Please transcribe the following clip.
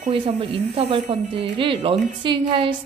코이 선물 인터벌 펀드를 런칭할